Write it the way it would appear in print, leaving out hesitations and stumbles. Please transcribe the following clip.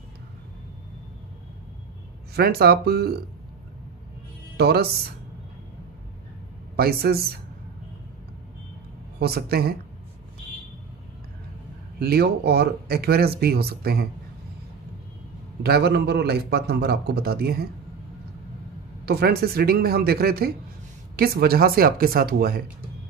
Friends, आप taurus, Pisces हो सकते हैं, लियो और एक्वेरियस भी हो सकते हैं। ड्राइवर नंबर और life path number आपको बता दिए हैं। तो फ्रेंड्स, इस रीडिंग में हम देख रहे थे किस वजह से आपके साथ हुआ है।